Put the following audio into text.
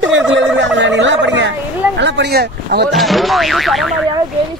எழுதிருக்காங்க. நீங்க நல்லா படிங்க, நல்லா படிங்க. அவங்க வந்து சரமாரியாக கேலி.